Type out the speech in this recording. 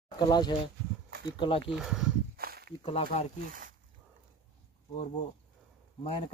कला है, एक कला की, एक कलाकार की, और वो मैन।